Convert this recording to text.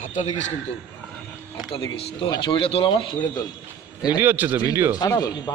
হাতটা দেখিস কিন্তু, হাতটা দেখিস। তোল। ছবিটা তোল আমার। ছবিটা তোল। ভিডিও হচ্ছে তো, ভিডিও।